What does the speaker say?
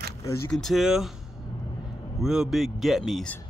As you can tell, real big get me's.